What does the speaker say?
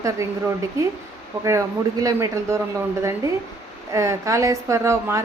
Ring రోడ్డుకి ఒక 3 కిలోమీటర్ల దూరంలో ఉంటుందండి. కాళేశ్వరరావు.